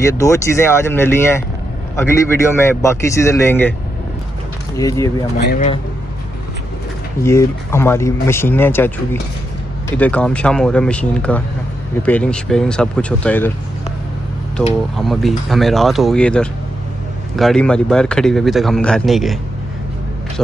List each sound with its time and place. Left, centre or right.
0.0 s speech: centre
4.7 s speech: centre
5.5 s a man's voice: left
7.2 s speech: centre
15.0 s speech: centre